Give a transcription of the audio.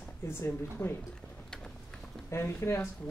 is in between. And you can ask,